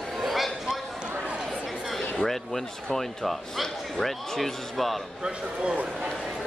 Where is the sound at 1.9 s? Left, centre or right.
Centre.